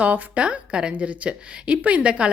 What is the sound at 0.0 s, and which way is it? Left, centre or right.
A woman's voice, right.